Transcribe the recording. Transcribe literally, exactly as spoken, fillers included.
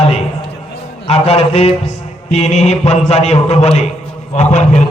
आले. आखाड्यातले तिन्ही पंच आणि युट्यूबवाले आपण.